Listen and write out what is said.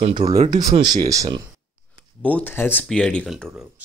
Controller differentiation. Both has PID controller.